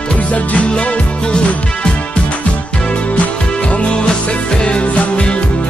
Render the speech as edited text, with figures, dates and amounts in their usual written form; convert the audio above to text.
Coisa de louco, como você fez a minha.